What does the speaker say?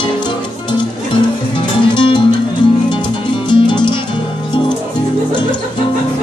(no speech)